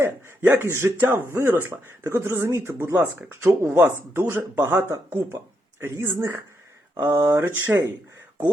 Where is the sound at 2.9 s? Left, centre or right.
Right.